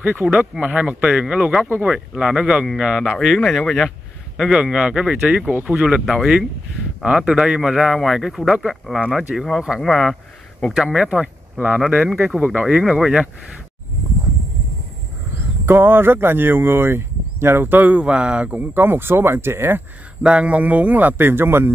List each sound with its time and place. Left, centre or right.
0.0 s speech: right
2.1 s a man's voice: centre
12.4 s speech: centre
15.6 s speech: right
20.2 s speech: centre; by 21.7 s right